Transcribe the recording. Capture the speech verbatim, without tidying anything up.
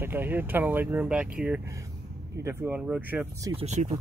Check out here, ton of legroom back here. You definitely on a road trip. Seats are super